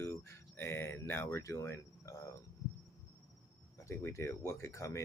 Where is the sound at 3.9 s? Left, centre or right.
Left.